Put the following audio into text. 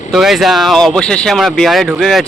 তো গাইজ অবশেষে আমরা বিহারে ঢুকে গেছি।